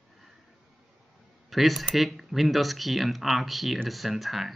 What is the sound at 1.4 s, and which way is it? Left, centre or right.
Speech, centre.